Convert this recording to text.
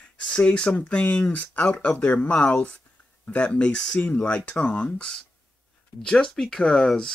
say some things out of their mouth that may seem like tongues, just because.